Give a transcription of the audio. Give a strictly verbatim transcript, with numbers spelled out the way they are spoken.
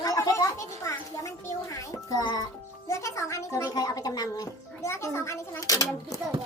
เอาเพชร เพชรดีกว่า เดี๋ยวมันปลิวหาย เผื่อ เหลือแค่สองอันนี้ใช่ไหม เผื่อมีใครเอาไปจำนำไง เหลือแค่สองอันนี้ใช่ไหม เป็นสติ๊กเกอร์.